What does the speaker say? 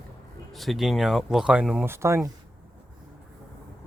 Сидіння в охайному стані.